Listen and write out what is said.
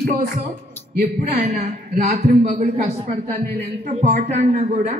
కోసం ఎప్పుడు ఆయన రాత్రి పగులు కష్టపడతాను. నేను ఎంత పోటాడినా కూడా.